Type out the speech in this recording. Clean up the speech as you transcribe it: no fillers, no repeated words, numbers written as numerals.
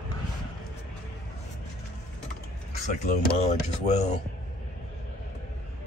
Looks like low mileage as well.